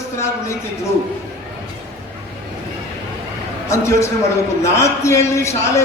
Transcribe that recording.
ಉಳಿತಿದ್ರು ಅಂತ ಯೋಚನೆ ಮಾಡಬೇಕು. ನಾಗತಿಹಳ್ಳಿ ಶಾಲೆ.